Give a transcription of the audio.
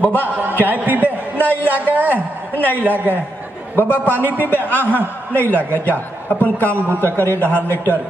बाबा चाय पीबे? नहीं लागे, नहीं लागे। बाबा पानी पीबे? आहा, नहीं लागे, जा अपन काम बूता करे डहार ले टर।